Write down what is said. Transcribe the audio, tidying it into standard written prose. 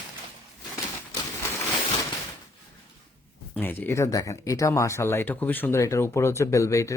এই যে এটা দেখেন, এটা মাশাআল্লাহ, এটা খুবই সুন্দর। এটার উপরে হচ্ছে ভেলভেটের।